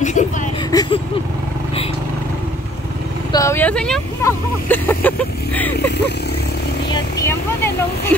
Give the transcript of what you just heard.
¿Todo bien, señor? No. Tenía tiempo de no usar.